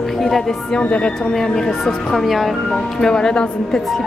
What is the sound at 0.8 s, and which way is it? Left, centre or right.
Speech, left.